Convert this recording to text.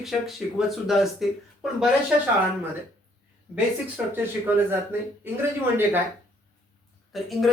शिक्षक शिकवत सुद्धा असतील, पण बऱ्याचशा शाळांमध्ये बेसिक स्ट्रक्चर शिकवलं जात नाही. इंग्रजी म्हणजे काय? तर इंग्रजी.